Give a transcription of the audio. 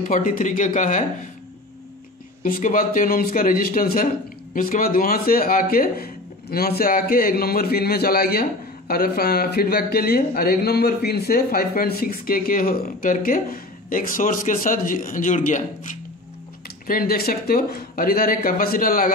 43K का है। उसके बाद 10 ohms का रेजिस्टेंस है। उसके बाद वहाँ से आके 1 नंबर पिन में चला गया और फीडबैक के लिए, और 1 नंबर पिन से 5.6K के करके एक सोर्स के साथ जुड़ गया। फ्रेंड देख सकते हो। और इधर एक कैपेसिटर लगा।